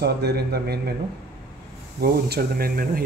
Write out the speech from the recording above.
Are there in the main menu. Go inside the main menu.